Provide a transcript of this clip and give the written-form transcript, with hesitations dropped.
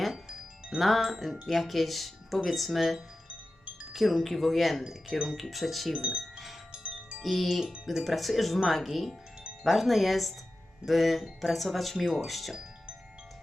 Na jakieś, powiedzmy, kierunki wojenne, kierunki przeciwne. I gdy pracujesz w magii, ważne jest, by pracować miłością.